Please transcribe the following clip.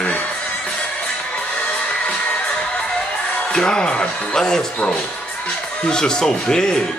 God bless, bro. He's just so big.